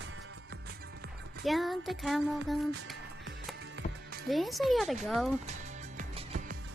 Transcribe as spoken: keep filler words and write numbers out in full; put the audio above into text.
Yeah, the camera gun. Did he say you had to go?